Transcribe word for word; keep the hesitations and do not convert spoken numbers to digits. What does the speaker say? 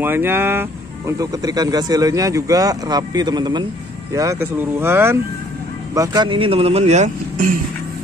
Semuanya untuk ketrikan gaselenya juga rapi teman-teman ya, keseluruhan. Bahkan ini teman-teman ya.